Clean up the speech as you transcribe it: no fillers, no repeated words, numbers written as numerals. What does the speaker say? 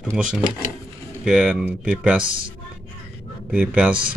Dungus ini ben bebas bebas.